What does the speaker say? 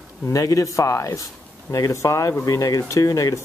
Negative 5. Negative 5 would be negative 2, negative